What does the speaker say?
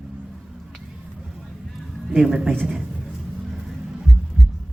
ลืมมันไปซะเถอะ